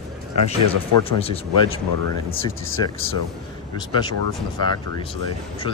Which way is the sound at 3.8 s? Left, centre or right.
Centre.